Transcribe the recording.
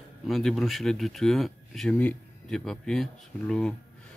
On a débranché les deux tuyaux, j'ai mis des papiers sur le.